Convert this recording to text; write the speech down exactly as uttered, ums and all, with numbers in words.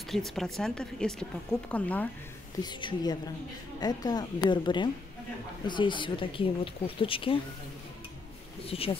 тридцать процентов, если покупка на тысячу евро. Это Burberry. Здесь вот такие вот курточки. Сейчас.